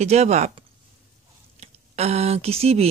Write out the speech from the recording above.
कि जब आप किसी भी